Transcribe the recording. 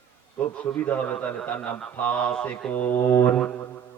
খুব সুবিধা হবে তাহলে। তার নাম ফাসিকুন।